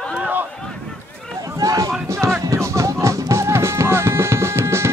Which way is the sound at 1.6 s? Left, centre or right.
Right.